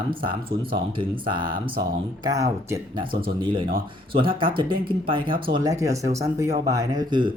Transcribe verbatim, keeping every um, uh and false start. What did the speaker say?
มสามศูนย์สอง ถึง สามสองเก้าเจ็ด นะโซนโซนนี้เลยเนาะส่วนถ้ากราฟจะเด้งขึ้นไปครับโซนแรกที่จะ sell สั้นเพื่อย่อ buy นั่นก็คือ